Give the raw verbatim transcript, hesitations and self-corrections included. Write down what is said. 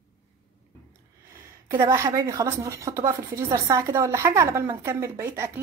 كده بقى حبايبي خلاص نروح نحطه بقى في الفريزر ساعة كده ولا حاجة على بال ما نكمل بقية أكلنا.